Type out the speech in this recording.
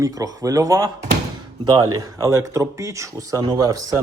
Мікрохвильова. Далі електропіч, усе нове, все.